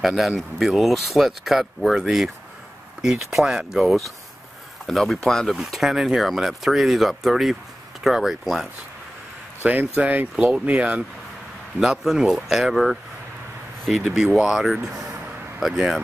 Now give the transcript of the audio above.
And then be little slits cut where each plant goes. And they'll be planted, there'll be 10 in here. I'm going to have 3 of these up, 30 strawberry plants. Same thing, float in the end. Nothing will ever need to be watered again.